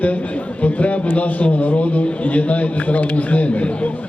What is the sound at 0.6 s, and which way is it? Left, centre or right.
A man's voice, left.